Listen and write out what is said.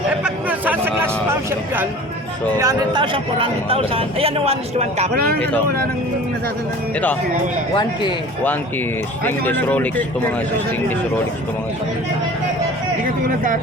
Eh, pag nasa glass pawn shop yan, So, 300,000, 400,000. Ayan ang 1:1 copy. Ito. Wala nang ano, wala nang nasasalang. Ito. 1K. 1K stainless Rolex to mga stainless Rolex to mga isa. Hindi katulad dati.